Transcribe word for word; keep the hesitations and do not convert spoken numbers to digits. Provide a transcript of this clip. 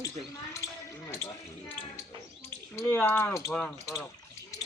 એ આનું ભરણ કરો.